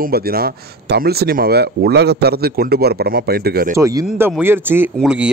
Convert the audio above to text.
பார்த்தீங்கன்னா தமிழ் சினிமாவை உலக தரத்துக்கு கொண்டு போகிற படமாக பண்ணிட்டு இருக்காரு. ஸோ இந்த முயற்சி உங்களுக்கு.